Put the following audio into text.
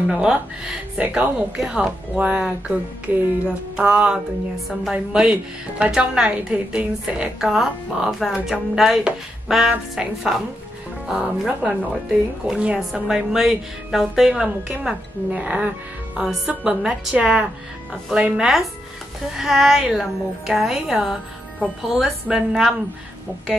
Nữa sẽ có một cái hộp quà cực kỳ là to từ nhà Some By Mi. Và trong này thì Tiên sẽ có bỏ vào trong đây ba sản phẩm rất là nổi tiếng của nhà Some By Mi. Đầu tiên là một cái mặt nạ Super Matcha Clay Mask. Thứ hai là một cái Propolis B5, một cái.